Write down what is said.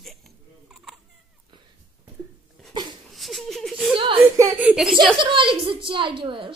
Все. Я хотела... Ты ролик затягиваешь.